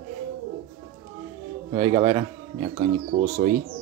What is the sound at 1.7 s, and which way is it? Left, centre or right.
Speech, centre.